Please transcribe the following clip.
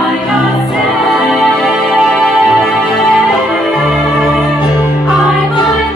I might.